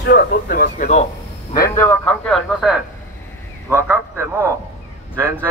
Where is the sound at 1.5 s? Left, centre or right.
Centre.